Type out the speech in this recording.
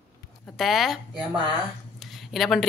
அத்தை. ஏமா? என்ன பண்றீங்க?